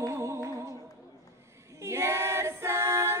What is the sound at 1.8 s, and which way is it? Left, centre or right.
Female singing, right.